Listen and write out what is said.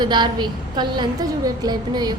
దార్వి కళ్ళంతా చూడు ఎట్లా అయిపోయినాయో.